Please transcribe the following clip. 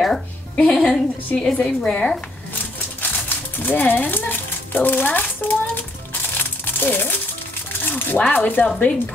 And she is a rare. Then the last one is, wow, it's a big